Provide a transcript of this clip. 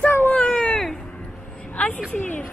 Tower! ICC.